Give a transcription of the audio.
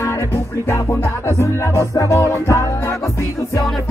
Repubblica fondata sulla vostra volontà, la Costituzione.